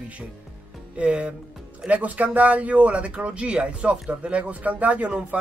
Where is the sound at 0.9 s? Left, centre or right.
Right.